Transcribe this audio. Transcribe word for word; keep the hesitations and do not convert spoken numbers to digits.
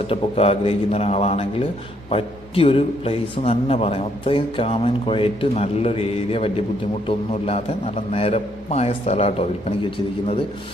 സെറ്റപ്പൊക്കെ ആഗ്രഹിക്കുന്ന ഒരാളാണെങ്കിൽ പറ്റിയൊരു പ്ലേസ് തന്നെ പറയാം. അത്രയും calm and quiet നല്ലൊരു ഏരിയ, വലിയ ബുദ്ധിമുട്ടൊന്നുമില്ലാത്ത നല്ല നിരപ്പായ സ്ഥലമാട്ടോ വിൽപ്പനയ്ക്ക് വെച്ചിരിക്കുന്നത്.